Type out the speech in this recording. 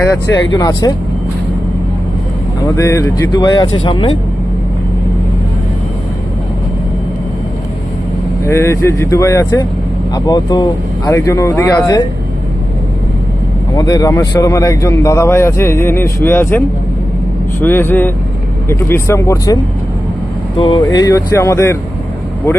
যাচ্ছে একজন আছে, আমাদের জিতু ভাই আছে সামনে। এই যে জিতু ভাই আছে, আপাতত আরেকজন ওদিকে আছে। আমাদের রামেশ্বরমের একজন দাদা ভাই আছে, এই যে ইনি শুয়ে আছেন, শুয়ে এসে একটু বিশ্রাম করছেন। তো এই হচ্ছে আমাদের।